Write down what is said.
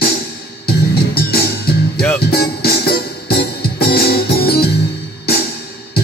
Yep.